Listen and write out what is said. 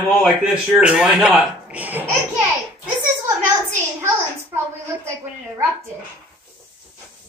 All like this, sure, why not? Okay, this is what Mount St. Helens probably looked like when it erupted.